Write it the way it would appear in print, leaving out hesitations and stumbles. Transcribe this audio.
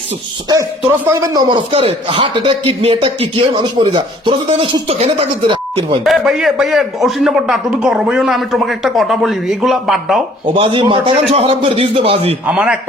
তোরা তো আমি নমস্কারে heart attack, kidney attack কি কি হয়, মানুষ মরে যায়। তোরা তো সুস্থ কেন থাকিস রে? এ ভাইয়ে, ভাইয়ে, অসীন বড্ডা, তুমি গরম হইও না, আমি তোমাকে একটা কথা বলি, এগুলা বাদ দাও। ও বাজি, মাথা গান সব খারাপ করে দিস দে বাজি। আমার একটা।